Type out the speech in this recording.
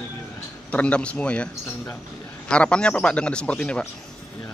Terendam semua ya? Terendam, ya. Harapannya apa Pak dengan disemprot ini Pak? Ya.